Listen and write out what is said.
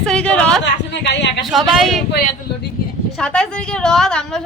তারিখে রথ, সবাই 27 তারিখে রথ, আমরা।